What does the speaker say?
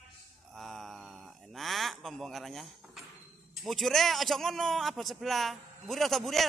Ah, enak pembongkarannya. Mujure ojo ngono, abot sebelah. Mburi atau mburi.